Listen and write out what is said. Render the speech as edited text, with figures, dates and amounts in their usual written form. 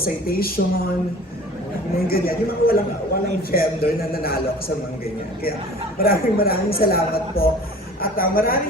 Citation, mga ganyan. Yung mga walang gender na nanalo ako sa mga ganyan. Kaya maraming maraming salamat po. At maraming